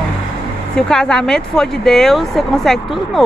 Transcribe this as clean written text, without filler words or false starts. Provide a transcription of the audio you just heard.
Se o casamento for de Deus, você consegue tudo novo.